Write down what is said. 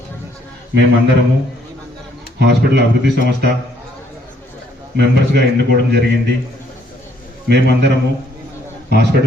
మేమందరము హాస్పిటల్ అభివృద్ధి సంస్థ మెంబర్స్గా ఎన్నుకోవడం జరిగింది. మేమందరము హాస్పిటల్.